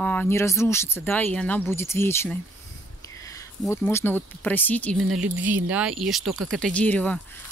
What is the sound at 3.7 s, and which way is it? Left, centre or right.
Speech, centre.